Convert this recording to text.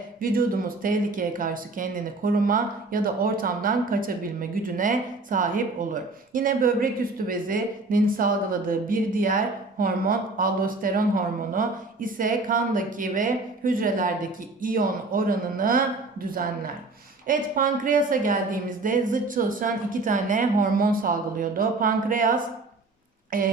Vücudumuz tehlikeye karşı kendini koruma ya da ortamdan kaçabilme gücüne sahip olur. Yine böbrek üstü bezinin salgıladığı bir diğer hormon aldosteron hormonu ise kandaki ve hücrelerdeki iyon oranını düzenler. Evet, pankreasa geldiğimizde zıt çalışan iki tane hormon salgılıyordu. Pankreas